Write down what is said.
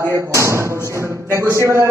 Negotiable.